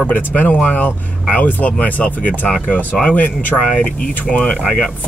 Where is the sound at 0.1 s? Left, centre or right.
Left.